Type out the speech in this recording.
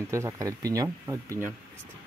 De sacar el piñón, no el piñón, este.